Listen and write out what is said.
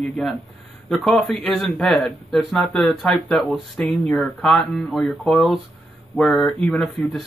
Again. Their coffee isn't bad. It's not the type that will stain your cotton or your coils, where even if you